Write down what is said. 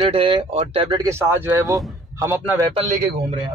है और टैबलेट के साथ जो है वो हम अपना वेपन लेके घूम रहे हैं।